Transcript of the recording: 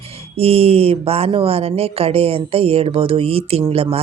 ಈ ಭಾನುವಾರನೇ ಕಡೆ ಅಂತ ಹೇಳ್ಬೋದು ಈ ತಿಂಗಳ.